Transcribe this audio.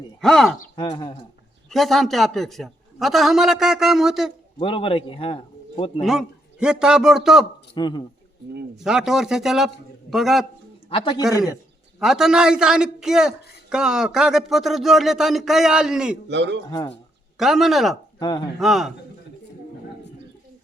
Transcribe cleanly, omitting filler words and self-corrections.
हा. हा हा हा हेच आमच्या अपेक्षा. आता आम्हाला काय काम होते? बरोबर आहे की, हा, होत नाही. मग हे ताबडतोब हम्म, हम्म. 60 वर्षाच्याला पगार आता किती करणे. देतात? आता नाहीच आणि कागदपत्र जोडलेत आणि काही आले नाही. हा. काय म्हणाला? हा हा. हा.